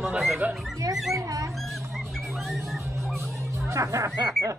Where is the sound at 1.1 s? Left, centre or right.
Right.